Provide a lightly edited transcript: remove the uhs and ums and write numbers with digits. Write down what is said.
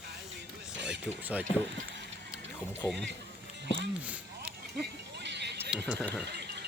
ซอยจุ ซอยจุ ขมๆ